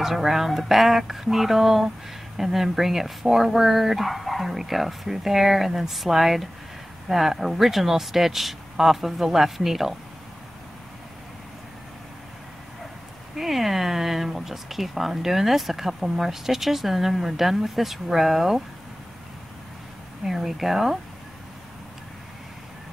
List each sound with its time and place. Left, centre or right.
0.0 s speech: centre
13.4 s speech: centre
20.2 s speech: centre